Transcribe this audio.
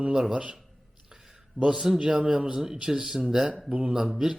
Konular var. Basın camiamızın içerisinde bulunan bir